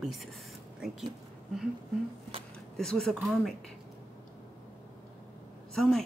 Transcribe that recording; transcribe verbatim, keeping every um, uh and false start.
Pieces. Thank you. Mm-hmm, mm-hmm. This was a karmic soulmate.